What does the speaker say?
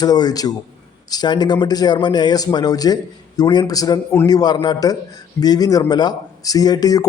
വഹിച്ചു. Standing committee chairman AS Manoj, union president Unni Varanattu, VV Nirmala, CITU.